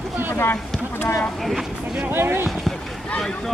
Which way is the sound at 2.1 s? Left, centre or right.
Right.